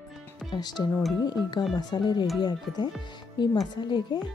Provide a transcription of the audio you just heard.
ಅಷ್ಟೇ ನೋಡಿ, ಈಗ ಮಸಾಲೆ ರೆಡಿಯಾಗಿದೆ. ಈ ಮಸಾಲೆಗೆ.